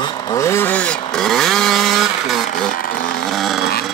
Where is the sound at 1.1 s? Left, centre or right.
Centre.